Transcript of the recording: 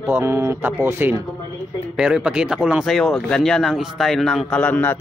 Po ang tapusin. Pero ipakita ko lang sa iyo, ganyan ang style ng kalan.